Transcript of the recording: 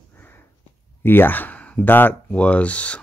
Yeah, that was